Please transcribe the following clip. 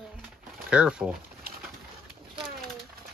Careful.